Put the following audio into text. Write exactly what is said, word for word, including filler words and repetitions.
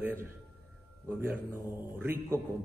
Gobierno rico con